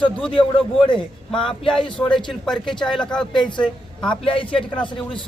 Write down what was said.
दूध एवढं गोड आहे, मग आपली आई सोडायची आणि परकेच्या आईला का प्यायचंय? आपल्या आईची या ठिकाणी असं एवढी.